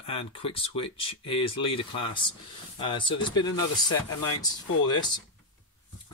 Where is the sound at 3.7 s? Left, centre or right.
Left.